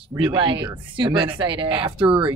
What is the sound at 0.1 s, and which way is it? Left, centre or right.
Speech, right.